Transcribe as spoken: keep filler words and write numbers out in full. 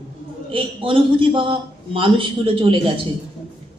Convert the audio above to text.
এই অনুভূতিবহ মানুষগুলো চলে গেছে।